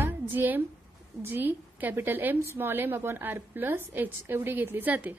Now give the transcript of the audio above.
GM G capital M small m upon R plus h एवढी घेतली जाते.